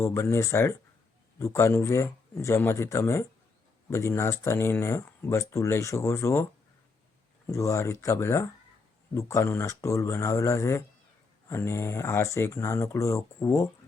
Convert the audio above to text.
બંને સાઈડ દુકાનો છે, જેમાંથી તમે બધી નાસ્તાની ને વસ્તુ લઈ શકો છો. જો આ રીતના બધા દુકાનોના સ્ટોલ બનાવેલા છે અને આ છે એક નાનકડો એવો કૂવો.